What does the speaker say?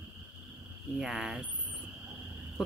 Yes. Well,